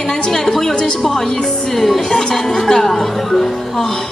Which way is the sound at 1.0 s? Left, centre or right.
Centre.